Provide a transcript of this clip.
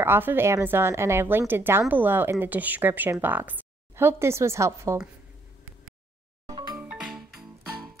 Off of Amazon, and I've linked it down below in the description box. Hope this was helpful.